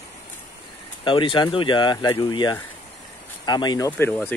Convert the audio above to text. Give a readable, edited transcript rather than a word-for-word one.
Está brisando ya la lluvia amainó, pero va a seguir.